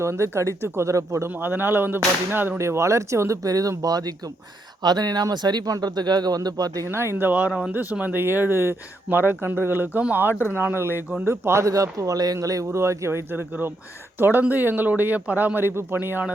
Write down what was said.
வந்து கடித்து குதறப்படும். அதனால் வந்து பார்த்திங்கன்னா அதனுடைய வளர்ச்சி வந்து பெரிதும் பாதிக்கும். அதனை நாம் சரி பண்ணுறதுக்காக வந்து பார்த்திங்கன்னா இந்த வாரம் வந்து சும்மா இந்த 7 மரக்கன்றுகளுக்கும் ஆற்று நாணல்களை கொண்டு பாதுகாப்பு வளையங்களை உருவாக்கி வைத்திருக்கிறோம். தொடர்ந்து எங்களுடைய பராமரிப்பு பணியான.